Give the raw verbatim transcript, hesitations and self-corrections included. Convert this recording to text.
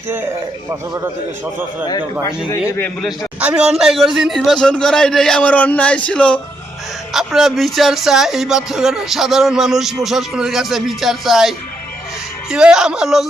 পাথরঘাটা থেকে সশস্ত্র একদল বাহিনী গিয়ে আমি অন্যায় করেছি, নির্বাচন করা এটাই আমার অন্যায় ছিল। আপনারা বিচার চাই, এই পাথরঘাটার সাধারণ মানুষ প্রশাসনের কাছে বিচার চাই। কীভাবে আমার লোক।